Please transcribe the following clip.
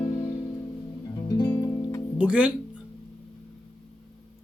Bugün.